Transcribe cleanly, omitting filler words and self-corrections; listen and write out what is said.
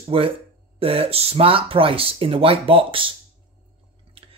Were the Smart Price in the white box.